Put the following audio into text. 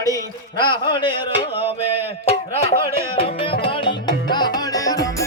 રાહડે રમે, રાહડે રમે માળી, રાહડે રમે.